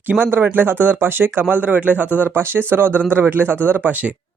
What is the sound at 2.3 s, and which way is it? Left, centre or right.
Speech, right.